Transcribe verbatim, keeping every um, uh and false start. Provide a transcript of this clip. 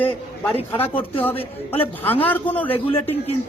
বাড়ি খাড়া করতে হবে। ফলে ভাঙার কোনো রেগুলেটিং কিন্তু।